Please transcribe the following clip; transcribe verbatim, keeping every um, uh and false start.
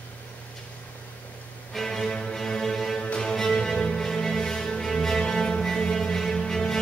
(no speech)